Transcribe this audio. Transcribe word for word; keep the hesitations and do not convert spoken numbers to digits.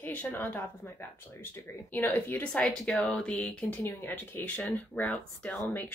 On top of my bachelor's degree. You know, if you decide to go the continuing education route still, make